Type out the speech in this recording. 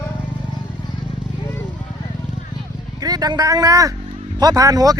กรี๊ดดัง ๆ นะ พอผ่านหัว